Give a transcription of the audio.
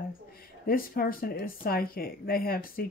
This person is psychic. They have